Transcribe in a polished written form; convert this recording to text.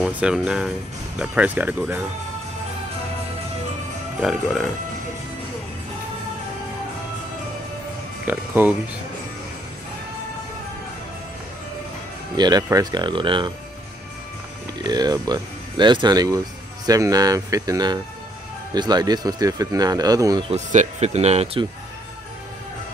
179. That price got to go down. Got to go down. Got the Kobe's. Yeah, that price got to go down. Yeah, but last time it was 79, 59. Just like this one's still 59. The other ones was set 59 too.